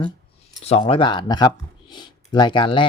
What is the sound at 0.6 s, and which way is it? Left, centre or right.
Speech, left.